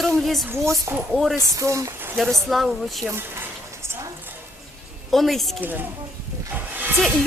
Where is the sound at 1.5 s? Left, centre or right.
Right.